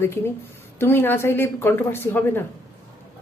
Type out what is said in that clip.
দেখিনি। তুমি না চাইলে কন্ট্রোভার্সি হবে না।